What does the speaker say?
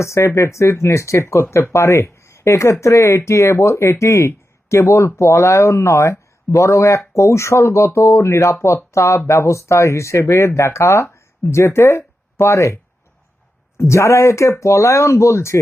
Safe exit নিশ্চিত করতে পারে। এক্ষেত্রে এটি কেবল পলায়ন নয়, বরং এক কৌশলগত নিরাপত্তা ব্যবস্থা হিসেবে দেখা যেতে পারে। যারা একে পলায়ন বলছে।